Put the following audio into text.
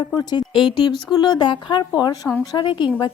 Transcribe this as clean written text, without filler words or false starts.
করছি এই টিপসগুলো দেখার পর সংসারে কিংবা